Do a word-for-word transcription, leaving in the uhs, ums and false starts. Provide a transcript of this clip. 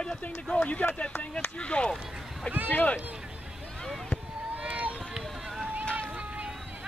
That thing to goal. You got that thing. That's your goal. I can feel it.